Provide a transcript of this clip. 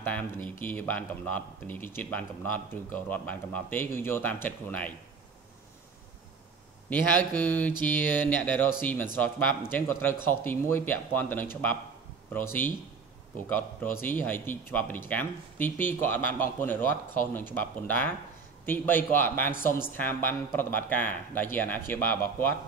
តាមធនាគារបានកំណត់ ធនាគារជាតិបានកំណត់ ឬក៏រដ្ឋបានកំណត់ទេ គឺយកតាមចិត្តខ្លួនឯង។ នេះហើយគឺជាអ្នកដែលរកស៊ីមិនស្របច្បាប់។ អញ្ចឹងក៏ត្រូវខុសទី1 ពាក់ព័ន្ធទៅនឹងច្បាប់រកស៊ី ពួកគាត់រកស៊ី ហើយទីច្បាប់ពាណិជ្ជកម្ម។ ទី2 ក៏អត់បានបង់ពន្ធឲ្យរដ្ឋ ខុសនឹងច្បាប់ពន្ធដារ។ ទី3 ក៏អត់បានសុំស្ថាប័នប្រតិបត្តិការដែលជាអាណាព្យាបាលរបស់គាត់។